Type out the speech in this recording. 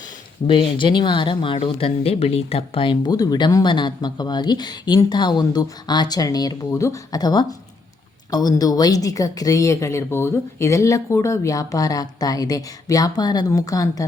ಜನಿವಾರ ಮಾಡೋ ದಂಧೆ ಬೆಳೀತಪ್ಪ ಎಂಬುದು ವಿಡಂಬನಾತ್ಮಕವಾಗಿ ಇಂತಹ ಒಂದು ಆಚರಣೆ ಇರ್ಬೋದು ಅಥವಾ ಒಂದು ವೈದಿಕ ಕ್ರಿಯೆಗಳಿರ್ಬೋದು, ಇದೆಲ್ಲ ಕೂಡ ವ್ಯಾಪಾರ ಆಗ್ತಾ ಇದೆ. ವ್ಯಾಪಾರದ ಮುಖಾಂತರ.